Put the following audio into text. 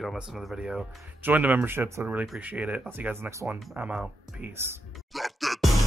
You don't miss another video. Join the membership, so I really appreciate it. I'll see you guys in the next one. I'm out. Peace.